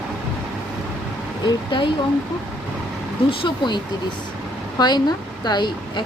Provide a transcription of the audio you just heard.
এটাই অঙ্ক। 235 হয় না, তাই।